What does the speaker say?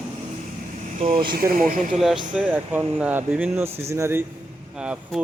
তো শীতের মৌসুম চলে আসছে, এখন বিভিন্ন সিজনারি ফুল।